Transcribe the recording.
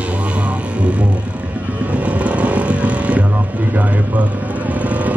Juara umum dalam tiga event.